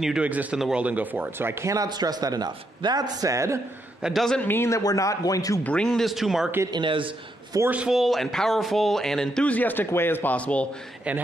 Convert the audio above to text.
To exist in the world and go forward. So I cannot stress that enough. That said, that doesn't mean that we're not going to bring this to market in as forceful and powerful and enthusiastic way as possible and